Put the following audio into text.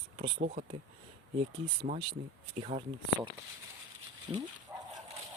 Прослухати, який смачний і гарний сорт. Ну,